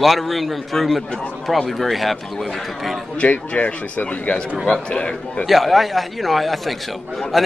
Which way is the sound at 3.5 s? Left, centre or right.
Left.